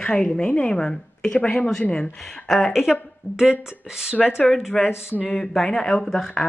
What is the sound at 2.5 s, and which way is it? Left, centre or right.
A woman's voice, centre.